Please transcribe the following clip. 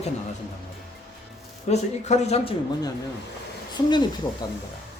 이렇게 나눠진단 말이야. 그래서 이 칼이 장점이 뭐냐면 숙련이 필요 없다는 거야.